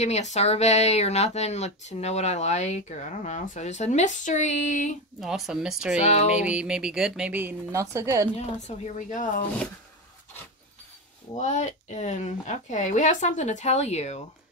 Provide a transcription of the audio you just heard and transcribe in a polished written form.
Give me a survey or nothing, like to know what I like, or I don't know. So I just said mystery. Awesome mystery. So, maybe good, maybe not so good. Yeah, so here we go. What in... Okay, we have something to tell you.